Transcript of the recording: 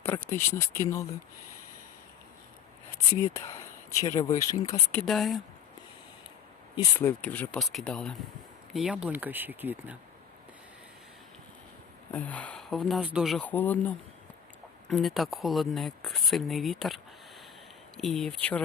Практично скинули цвіт, черевишенька скидає, і сливки вже поскидали. Яблунька ще квітне. В нас дуже холодно, не так холодно, як сильний вітер. І вчора.